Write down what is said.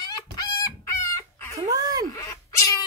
Come on.